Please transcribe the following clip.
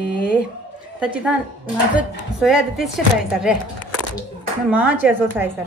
ད་སྤྱིར་བཏང་ང་ཚོ་བཟོ་ཡ་དེ་དེ་ཕྱི་ད་ཡིན་ས་རེད། མི་མང་ཆེ་བཟོ་ཚར་ཡིན་ས་རེད།